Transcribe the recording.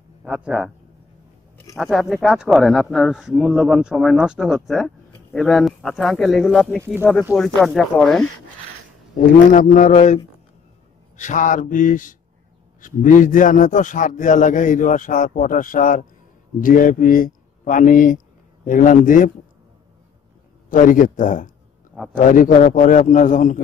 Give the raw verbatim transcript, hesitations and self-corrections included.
আচ্ছা আচ্ছা, আপনি কাজ করেন, আপনার মূল্যবান সময় নষ্ট হচ্ছে। এবার আচ্ছা আঙ্কেল, এগুলো আপনি কিভাবে পরিচর্যা করেন? এগুলো আপনার ওই সার, বিষ, বিষ দেওয়া না তো সার দেওয়া লাগে, ইউরিয়া সার, পটাশ সার, ডিএপি, পানি, এগুলো দিয়ে তৈরি করতে হয়। আচ্ছা। তৈরি করার পরে আপনার যখন।